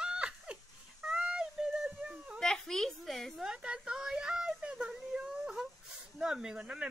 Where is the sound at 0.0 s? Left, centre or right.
Centre.